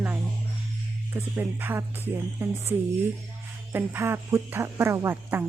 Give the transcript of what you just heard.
ใน ก็จะเป็นภาพเขียนเป็นสี เป็นภาพพุทธประวัติต